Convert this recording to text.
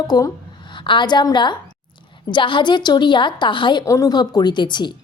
রকম আজ আমরা জাহাজে চড়িয়া তাহাই অনুভব করিতেছি।